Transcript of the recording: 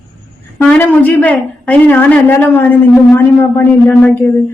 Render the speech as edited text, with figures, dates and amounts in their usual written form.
മാനെ മുജീബേ, അതിന് ഞാനല്ലല്ലോ മാനെ നിന്റെ ഉമ്മാനെയും വാപ്പാനെയും ഇല്ലാണ്ടാക്കിയത്.